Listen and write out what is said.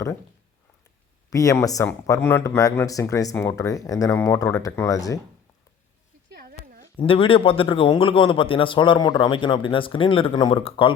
PMSM permanent magnet synchronise motor. இந்த மோட்டரோட technology. இந்த video பார்த்துட்டு இருக்க உங்களுக்கும் வந்து பார்த்தீங்கன்னா சோலார் மோட்டர் அமைக்கணும் அப்படின்னா ஸ்க்ரீனில் இருக்க நம்பருக்கு கால்.